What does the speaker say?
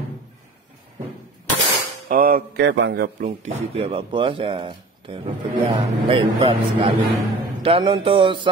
Oke, bangga plung di situ ya Pak Bos ya. Dan robotnya lebar sekali. Dan untuk